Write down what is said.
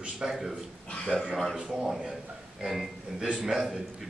Perspective that the arm is falling in. And this method could